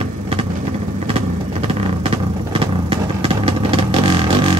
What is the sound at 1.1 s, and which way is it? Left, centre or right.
Vehicle, centre.